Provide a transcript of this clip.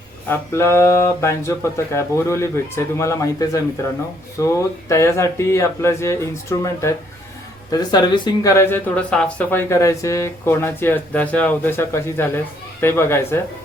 आपलं बँजो पथक आहे बोरिवली बीट्स, हे तुम्हाला माहितीच आहे मित्रांनो. सो त्याच्यासाठी आपलं जे इन्स्ट्रुमेंट आहेत त्याचं सर्व्हिसिंग करायचं आहे, थोडं साफसफाई करायचे, कोणाची दशा अवदशा कशी झाले ते बघायचं.